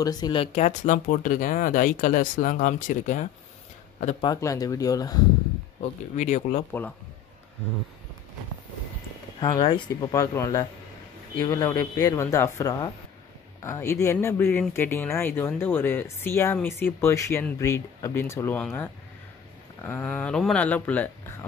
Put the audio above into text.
ஒரு சில கேட்ஸ்லாம் போட்டிருக்கேன், அது ஐ கலர்ஸ்லாம் காமிச்சிருக்கேன், அதை பார்க்கலாம் இந்த வீடியோவில். ஓகே, வீடியோக்குள்ளே போகலாம். காய்ஸ், இப்போ பார்க்குறோம்ல, இவளுடைய பேர் வந்து அஃப்ரா. இது என்ன ப்ரீடுன்னு கேட்டிங்கன்னா, இது வந்து ஒரு சியாமிசி பர்ஷியன் ப்ரீட் அப்படின்னு சொல்லுவாங்க. ரொம்ப நல்ல பிள்ளை.